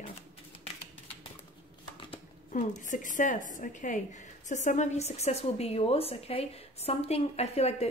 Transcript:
Success, okay. So some of you, success will be yours, okay? Something, I feel like